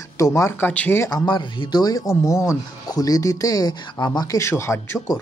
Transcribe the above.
তোমার কাছে আমার হৃদয় ও মন খুলে দিতে আমাকে সাহায্য করো।